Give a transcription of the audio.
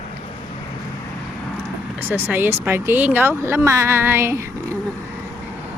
Exercise pagi enggau lemai.